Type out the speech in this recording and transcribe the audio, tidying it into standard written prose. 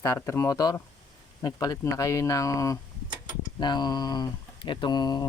Starter motor, nagpalit na kayo ng itong.